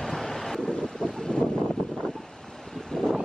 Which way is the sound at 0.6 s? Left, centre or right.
Left.